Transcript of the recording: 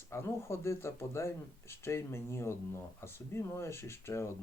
Ану ходи та подай ще й мені одно, а собі можеш іще одно.